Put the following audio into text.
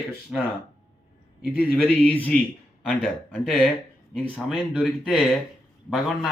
Krishna, it is very easy అంటారు. అంటే నీకు సమయం దొరికితే భగవన్.